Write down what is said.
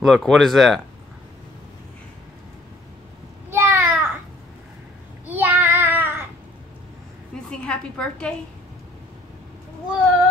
Look, what is that? Yeah. Yeah. You sing happy birthday? Whoa.